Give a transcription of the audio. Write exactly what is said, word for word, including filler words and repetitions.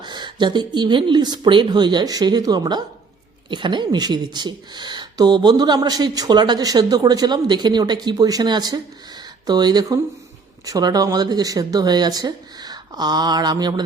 যাতে evenly spread হয়ে যায়, সেহেতু আমরা এখানে মিশিয়ে দিচ্ছি। তো বন্ধুরা, আমরা সেই ছোলাটা যে সেদ্ধ করেছিলাম, দেখে নিই ওটা কী পজিশনে আছে। তো এই দেখুন, ছোলাটাও আমাদের দিকে সেদ্ধ হয়ে গেছে। আর আমি আপনাদের